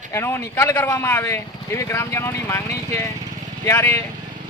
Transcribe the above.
એનો નિકાલ કરવામાં આવે એવી ગ્રામજનોની માંગણી છે. ત્યારે.